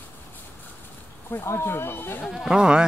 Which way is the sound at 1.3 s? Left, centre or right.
Left.